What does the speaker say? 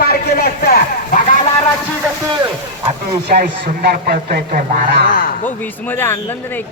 केलं असतं. बघा लाराची गती, अतिशय सुंदर पळतोय तो लारा. हो, 20 मध्ये आणलं ना.